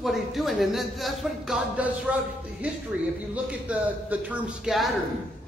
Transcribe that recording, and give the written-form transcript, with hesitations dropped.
What he's doing, and that's what God does throughout history. If you look at the term scattered,